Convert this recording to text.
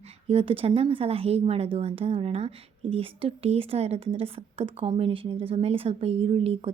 ಇವತ್ತು ಚನ್ನ ಮಸಾಲ ಹೇಗೆ ಮಾಡೋದು ಅಂತ ನೋಡೋಣ. ಇದು ಎಷ್ಟು ಟೇಸ್ಟಾಗಿರುತ್ತೆ ಅಂದರೆ ಸಖತ್ ಕಾಂಬಿನೇಷನ್ ಇದೆ. ಸೊ ಮೇಲೆ ಸ್ವಲ್ಪ ಈರುಳ್ಳಿ.